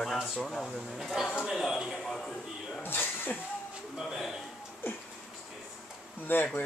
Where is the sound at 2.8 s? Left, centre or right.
Left.